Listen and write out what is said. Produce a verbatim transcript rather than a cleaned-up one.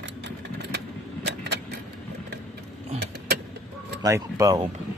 Light bulb.